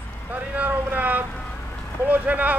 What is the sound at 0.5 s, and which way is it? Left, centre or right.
Speech, right.